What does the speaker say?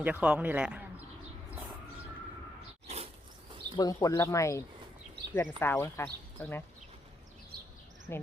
เจ้าของนี่แหละ เบิ่งผลไม้เพื่อนสาวนะคะตรงนั้น